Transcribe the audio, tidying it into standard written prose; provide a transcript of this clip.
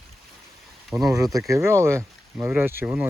Воно вже таке вяле, навряд чи воно.